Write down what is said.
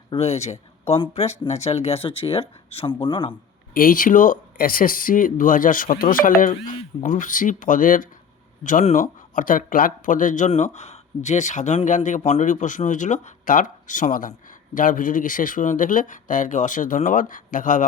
রয়েছে। Compressed natural gas হচ্ছে এর সম্পূর্ণ নাম। এই ছিল এসএসসি 2017 সালের গ্রুপ সি পদের জন্য, অর্থাৎ ক্লার্ক পদের জন্য যে সাধারণ জ্ঞান থেকে 15টি প্রশ্ন হয়েছিল তার সমাধান। যারা ভিডিওটিকে শেষ পর্যন্ত দেখলে তাদেরকে অশেষ ধন্যবাদ। দেখা হবে।